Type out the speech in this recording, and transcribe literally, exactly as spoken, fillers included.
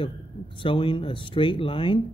Sewing a straight line.